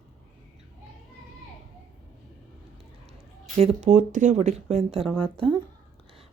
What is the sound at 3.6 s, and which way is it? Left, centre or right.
A woman's voice, right.